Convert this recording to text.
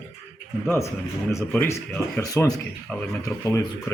Ну, да, це був не Запорізький, а Херсонський, але митрополит з України.